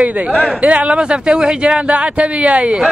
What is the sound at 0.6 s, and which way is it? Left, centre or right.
Speech, right.